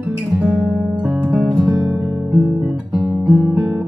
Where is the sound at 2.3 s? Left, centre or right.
Centre.